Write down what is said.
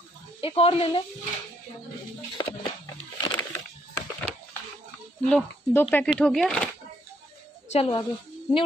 एक और ले ले। लो, 2 पैकेट हो गया। चलो आगे। न्यू।